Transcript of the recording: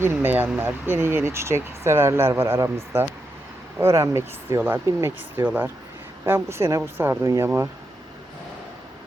Bilmeyenler, yeni yeni çiçek severler var aramızda. Öğrenmek istiyorlar, bilmek istiyorlar. Ben bu sene bu sardunyamı